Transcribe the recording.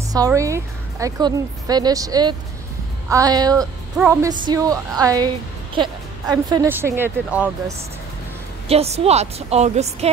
Sorry, I couldn't finish it. I'll promise you I'm finishing it in August. Guess what? August came.